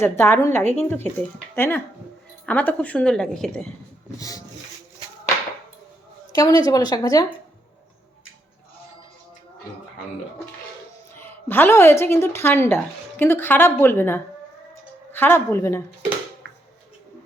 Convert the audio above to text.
দারুণ লাগে কিন্তু খেতে, তাই না? আমার তো খুব সুন্দর লাগে খেতে। কেমন হয়েছে বলো শাক ভাজা? ঠান্ডা। ভালো হয়েছে কিন্তু ঠান্ডা, কিন্তু খারাপ বলবে না, খারাপ বলবে না।